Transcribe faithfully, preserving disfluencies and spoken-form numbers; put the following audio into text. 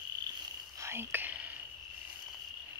Hike.